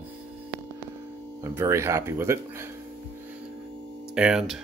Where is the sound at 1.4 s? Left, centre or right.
Centre.